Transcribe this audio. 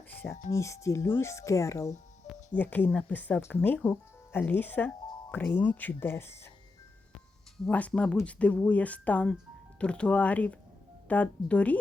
В місті Льюіс Керрол, який написав книгу «Аліса в країні чудес». Вас, мабуть, здивує стан тротуарів та доріг.